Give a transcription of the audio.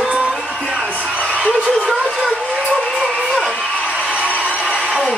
Muchas gracias. Oh.